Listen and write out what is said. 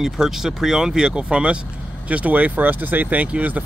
You purchase a pre-owned vehicle from us. Just a way for us to say thank you is the